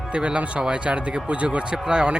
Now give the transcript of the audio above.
দেখতে পেলাম সবাই চারিদিকে পুজো করছে, প্রায় অনেক।